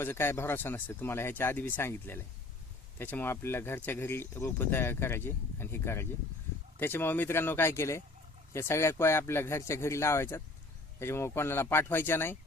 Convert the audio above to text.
काय भरोसा नसतं, तुम्हाला ह्याच्या आधी बी सांगितलेलं आहे. त्याच्यामुळे आपल्याला घरच्या घरी रोपं तयार करायचे आणि हे करायचे. त्याच्यामुळे मित्रांनो काय केलं आहे, या सगळ्या कोया आपल्या घरच्या घरी लावायच्यात. त्याच्यामुळे कोणाला पाठवायच्या नाही.